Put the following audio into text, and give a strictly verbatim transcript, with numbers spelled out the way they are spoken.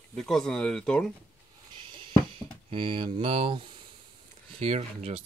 Because in the return. And now here just.